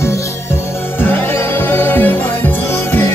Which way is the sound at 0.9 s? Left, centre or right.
Left.